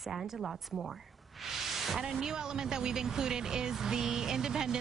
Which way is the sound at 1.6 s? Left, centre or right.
Centre.